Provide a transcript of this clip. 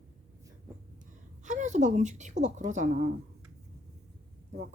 하면서 막 음식 튀고 막 그러잖아. 막.